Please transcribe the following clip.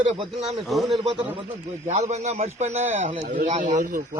రేపు పొద్దున్న మీరు తోడుకుని వెళ్ళిపోతారు. రేపు పొద్దున్న జాగ్రత్త పడినా మర్చిపోయినా.